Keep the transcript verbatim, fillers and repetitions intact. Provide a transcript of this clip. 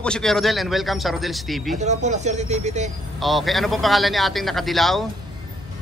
Po si Kuya Rodel and welcome sa Rodel's T V. Ito lang po, Las Swerte T V, te. Okay, ano po pangalan ni ating nakadilaw?